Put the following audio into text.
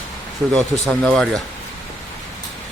Şurada otursan da var ya.